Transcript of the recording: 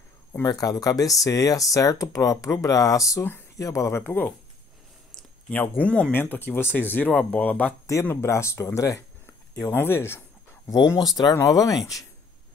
O Mercado cabeceia, acerta o próprio braço e a bola vai pro gol. Em algum momento aqui vocês viram a bola bater no braço do André? Eu não vejo. Vou mostrar novamente.